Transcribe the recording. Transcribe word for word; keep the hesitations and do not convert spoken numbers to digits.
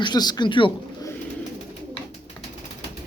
Kuşta sıkıntı yok.